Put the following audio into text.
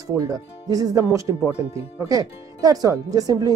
folder. This is the most important thing. Okay, that's all. Just simply